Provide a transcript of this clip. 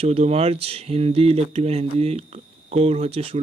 14 March, Hindi elective Hindi Kaur হচ্ছে 16।